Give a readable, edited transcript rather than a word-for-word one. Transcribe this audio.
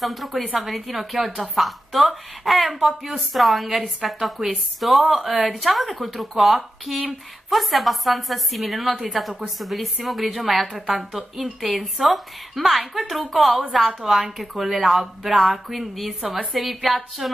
È un trucco di San Valentino che ho già fatto, è un po' più strong rispetto a questo, diciamo che col trucco occhi forse è abbastanza simile, non ho utilizzato questo bellissimo grigio ma è altrettanto intenso, ma in quel trucco ho usato anche con le labbra, quindi insomma se vi piacciono.